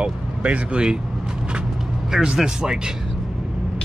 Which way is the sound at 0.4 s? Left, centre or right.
Right.